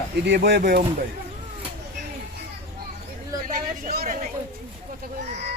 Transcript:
এদিকে বয়ে বয়ে অম ভাই।